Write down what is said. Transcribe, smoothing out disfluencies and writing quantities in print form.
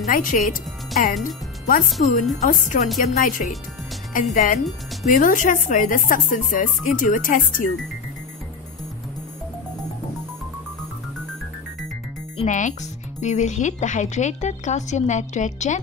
Nitrate and 1 spoon of strontium nitrate. And then we will transfer the substances into a test tube. Next, we will heat the hydrated calcium nitrate gently.